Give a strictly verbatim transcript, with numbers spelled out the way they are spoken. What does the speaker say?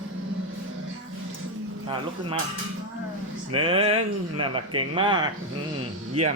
อ่าลุกขึ้นมา หนึ่งนั่นแหละเก่งมากอืมเยี่ยม